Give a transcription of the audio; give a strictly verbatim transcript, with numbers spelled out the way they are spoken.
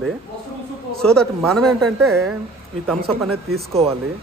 So that మనం ఏంటంటే ఈ థమ్స్అప్ అనేది తీసుకోవాలి.